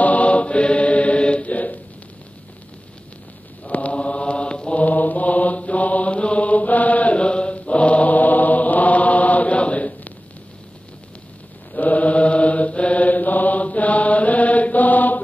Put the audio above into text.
Officiers. La promotion nouvelle saura garder de ses anciens l'exemple.